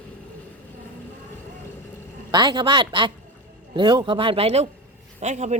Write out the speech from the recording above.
ไปเข้าบ้านไป เร็วเข้าบ้านไปเร็ว ไปเข้าไป